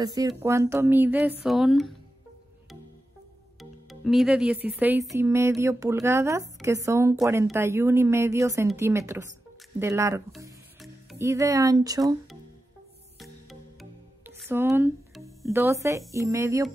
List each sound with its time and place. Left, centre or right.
0.0 s speech: centre
3.5 s speech: centre
10.8 s music: centre
11.2 s speech: centre
13.2 s music: centre
16.1 s speech: centre